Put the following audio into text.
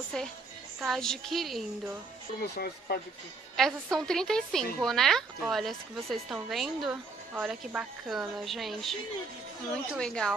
Você tá adquirindo. Promoção essa parte aqui. Essas são 35, né? Sim. Olha, as que vocês estão vendo. Olha que bacana, gente. Muito legal.